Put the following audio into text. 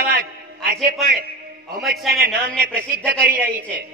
આજે પણ અહમદ શાહના નામને પ્રસિદ્ધ કરી રહી છે.